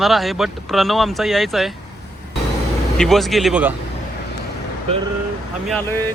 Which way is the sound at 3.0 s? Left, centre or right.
Centre.